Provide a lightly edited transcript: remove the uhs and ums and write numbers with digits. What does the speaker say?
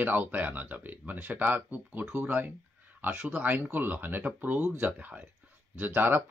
আওতায় আনা যাবে, মানে সেটা খুব কঠোর আইন। আর শুধু আইন করলে হয় না, এটা প্রয়োগ যাতে হয়, যে যারা